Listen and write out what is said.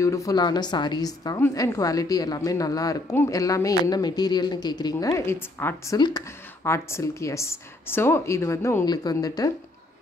பியூட்டிஃபுல்லான சாரீஸ் தான். And quality எல்லாமே நல்லாயிருக்கும். எல்லாமே என்ன மெட்டீரியல்னு கேட்குறீங்க, it's art silk, art silk, yes. So இது வந்து உங்களுக்கு வந்துட்டு.